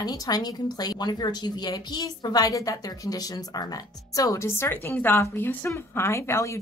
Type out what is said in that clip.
Anytime you can play one of your 2 VIPs, provided that their conditions are met. So to start things off, we have some high value